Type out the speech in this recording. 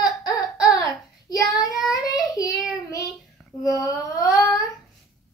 You're gonna hear me roar.